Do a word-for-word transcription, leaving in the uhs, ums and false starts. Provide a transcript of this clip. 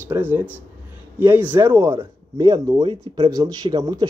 Presentes. E aí, zero hora, meia-noite, previsão de chegar muita